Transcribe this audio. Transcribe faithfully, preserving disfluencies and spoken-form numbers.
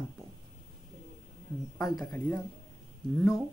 Alta calidad, no.